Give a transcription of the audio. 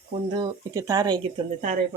ಒಂದು ಇತ್ತೆ ತಾರಾಯಿ ಗೆತ್ತೊಂದೆ ತಾರಾಯಿ.